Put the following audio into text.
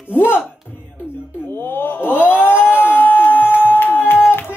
1. Oh!